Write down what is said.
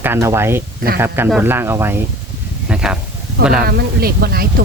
กันเอาไว้นะครับ กันบนล่างเอาไว้นะครับ เวลา มันเลขบ่หลายตั